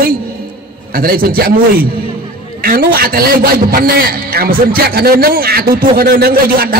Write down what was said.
អាតេឡេម៉ាស៊ីនជាក់មួយ អានោះអាតេឡេវែងប៉ុណ្ណា អាម៉ាស៊ីនជាក់ក៏នៅនឹង អាទូទស្សន៍ក៏នៅនឹង យើងអត់ដឹង។